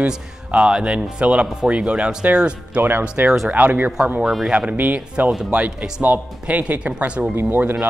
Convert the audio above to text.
And then fill it up before you go downstairs. Go downstairs or out of your apartment, wherever you happen to be, fill up the bike. A small pancake compressor will be more than enough.